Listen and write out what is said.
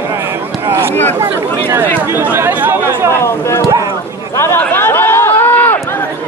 Záda, záda!